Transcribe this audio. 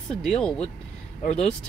The deal? What are those?